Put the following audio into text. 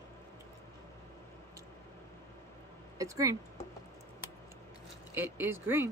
It's green. It is green.